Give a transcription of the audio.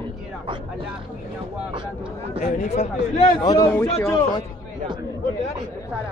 Vení, Fa. Vamos a tomar un whisky, vamos a fumar.